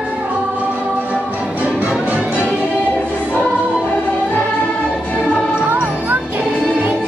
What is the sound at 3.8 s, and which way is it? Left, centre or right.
Music, left.